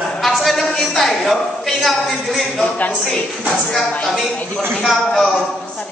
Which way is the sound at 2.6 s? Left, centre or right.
Left.